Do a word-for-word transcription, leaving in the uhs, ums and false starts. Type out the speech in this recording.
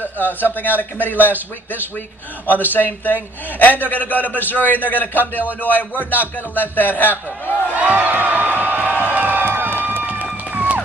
Uh, something out of committee last week, this week, on the same thing. And they're gonna go to Missouri and they're gonna come to Illinois, and we're not gonna let that happen.